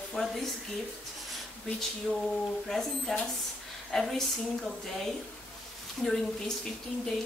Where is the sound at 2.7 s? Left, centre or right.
Centre.